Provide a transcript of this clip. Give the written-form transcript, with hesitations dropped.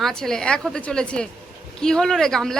মা ছেলে এক হতে চলেছে। কি হলো রে গামলা?